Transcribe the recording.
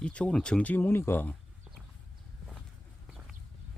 이쪽으로는 정지 무늬가.